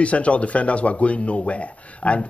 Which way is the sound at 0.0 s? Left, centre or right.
Left.